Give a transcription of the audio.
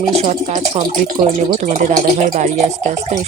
আমি সব কাজ কমপ্লিট করে নেব। তোমাদের দাদাভাই বাড়ি আসতে আসতে আমি।